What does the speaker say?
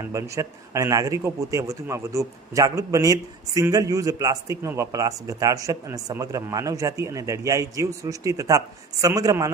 બનશે અને નાગરિકો પોતે વધુમાં વધુ જાગૃત બની સિંગલ યુઝ પ્લાસ્ટિકનો વપરાશ ઘટાડશે અને સમગ્ર માનવજાતિ અને દરિયાઈ જીવસૃષ્ટિ તથા સમગ્ર માનવ.